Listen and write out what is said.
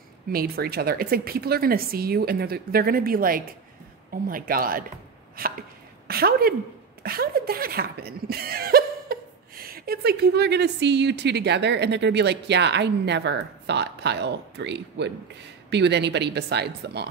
Made for each other. It's like people are going to see you and they're going to be like, oh my God, how did that happen? It's like people are going to see you two together and they're going to be like, yeah, I never thought pile three would be with anybody besides the moth.